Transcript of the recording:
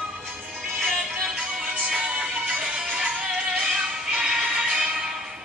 Biarkan ku cari pengganti.